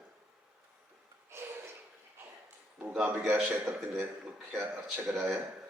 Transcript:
മൂകാംബിക ക്ഷേത്രത്തിന്റെ മുഖ്യ അർച്ചകരായ